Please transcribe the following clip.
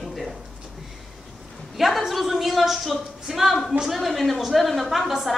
Будинок. Я так зрозуміла, що всіма можливими і неможливими пан Басараб.